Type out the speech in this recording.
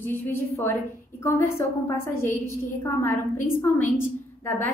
De Juiz de Fora e conversou com passageiros que reclamaram principalmente da baixa.